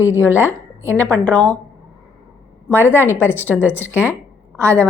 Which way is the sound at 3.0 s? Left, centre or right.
Centre.